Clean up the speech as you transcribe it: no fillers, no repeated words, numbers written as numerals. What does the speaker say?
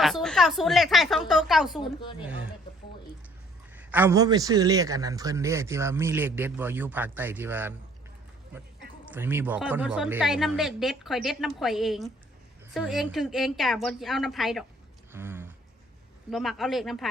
90 90 เลขท้ายสองตัว 90 เอาบ่ไปซื้อเลขอันนั้นเพิ่นเด้ ที่ว่ามีเลขเด็ดบ่อยู่ภาคใต้ที่ว่ามันมีบอกคนบอกเลข ข่อยบ่สนใจนำเลขเด็ด ข่อยเด็ดนำข่อยเอง ซื้อเองถืกเองจ้า บ่เอานำไผดอก บ่มักเอาเลขนำไผ